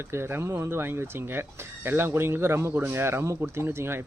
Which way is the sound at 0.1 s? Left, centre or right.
Right.